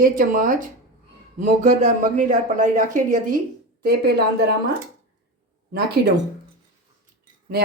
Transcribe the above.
2 ચમચ મોગર દાળ, મગની દાળ પલાળી રાખેલી હતી તે પહેલાં અંદર આમાં નાખી દઉં. ને.